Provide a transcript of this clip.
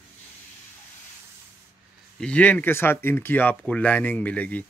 ये इनके साथ इनकी आपको लाइनिंग मिलेगी।